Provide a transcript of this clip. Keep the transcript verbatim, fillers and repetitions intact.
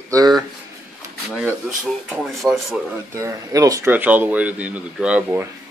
There, and I got this little twenty-five foot right there. It'll stretch all the way to the end of the driveway.